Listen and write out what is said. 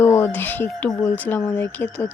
তো ওদের একটু বলছিলাম ওদেরকে, তো।